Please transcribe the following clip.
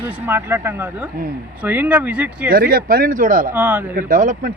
చూసి మాట్లాడటం కాదు, స్వయంగా విజిట్ చేసి జరిగే పనిని చూడాలి, డెవలప్మెంట్.